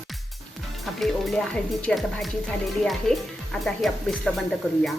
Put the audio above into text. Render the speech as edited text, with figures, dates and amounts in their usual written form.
आपली ओल्या हळदीची आता भाजी झालेली आहे. आता ही विस्त बंद करूया.